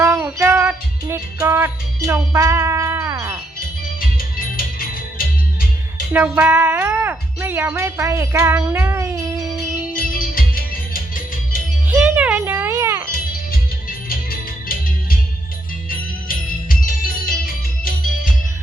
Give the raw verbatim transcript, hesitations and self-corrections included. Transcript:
องจอดนิดกอดน้องป้า น้องป้าเออไม่ยอมให้ไปกลางใน เฮ้ยเนยเนยอ่ะ